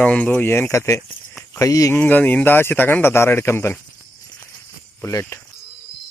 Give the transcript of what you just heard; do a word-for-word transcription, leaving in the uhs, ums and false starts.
ಒಂದು ಏನು ಕತೆ, ಕೈ ಹಿಂಗ ಹಿಂದಾಸಿ ತಗೊಂಡ ದಾರ ಹಿಡ್ಕೊಂತಾನೆ ಬುಲೆಟ್.